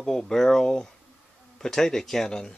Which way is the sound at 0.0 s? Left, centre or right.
Centre.